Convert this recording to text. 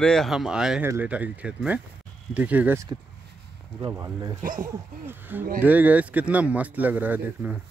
अरे हम आए हैं लेटा के खेत में। देखिए गाइस पूरा भाल है। देखिए गाइस कितना मस्त लग रहा है देखने में।